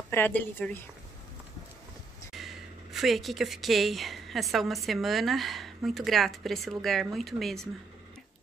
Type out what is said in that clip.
Pra delivery. Foi aqui que eu fiquei essa uma semana. Muito grata por esse lugar, muito mesmo.